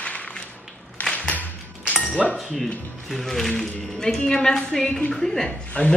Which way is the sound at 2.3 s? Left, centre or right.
Centre.